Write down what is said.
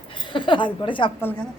అది కూడా చెప్పాలి కదా.